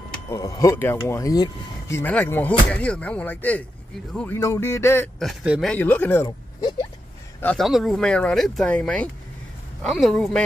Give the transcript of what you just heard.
Hook got one. He man, I like one Hook got here, man. I want like that. You know who did that? I said, man, you're looking at him. I said, I'm the roof man around this thing, man. I'm the roof man.